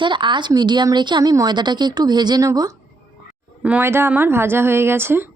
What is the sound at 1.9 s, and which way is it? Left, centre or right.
Speech, right.